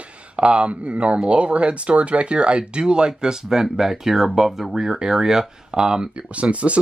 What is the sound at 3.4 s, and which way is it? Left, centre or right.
Speech, centre.